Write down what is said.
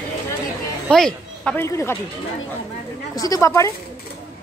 ओए पापड़ क्यों नहीं खाती खुशी तू पापड़?